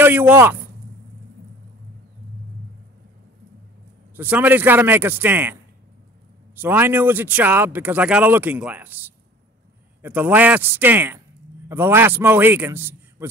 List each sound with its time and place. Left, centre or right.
0.0 s speech: centre
4.2 s speech: centre
10.0 s speech: centre